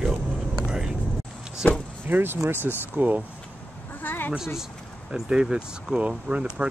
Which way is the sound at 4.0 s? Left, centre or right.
Left.